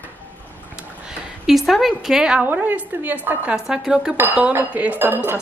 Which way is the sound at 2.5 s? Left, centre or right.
Right.